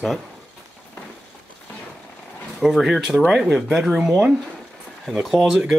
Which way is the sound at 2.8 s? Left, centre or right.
Centre.